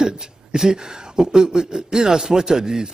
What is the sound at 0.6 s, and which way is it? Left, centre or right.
A man's voice, right.